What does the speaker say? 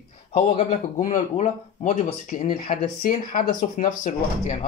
هو جاب لك الجملة الأولى ماضي بسيط لأن الحدثين حدثوا في نفس الوقت، يعني.